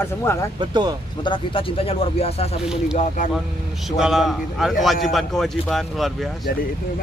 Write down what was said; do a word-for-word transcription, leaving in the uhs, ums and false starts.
Semua kan? Betul. Sementara kita cintanya luar biasa sampai meninggalkan Kan segala kewajiban kita. Iya. Kewajiban-kewajiban luar biasa. Jadi itu.